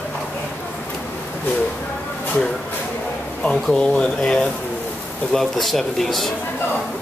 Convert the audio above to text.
Your uncle and aunt, and they love the 70s.